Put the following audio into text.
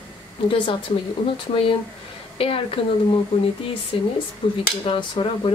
Göz atmayı unutmayın. Eğer kanalıma abone değilseniz bu videodan sonra abone